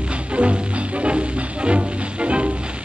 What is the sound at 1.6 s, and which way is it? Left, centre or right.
Music, right.